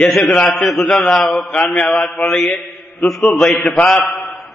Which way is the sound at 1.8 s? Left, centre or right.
Centre.